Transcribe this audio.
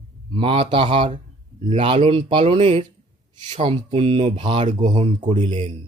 মা তাহার লালন পালনের সম্পূর্ণ ভার গ্রহণ করিলেন।